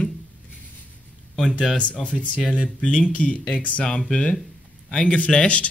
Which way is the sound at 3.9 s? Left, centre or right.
Centre.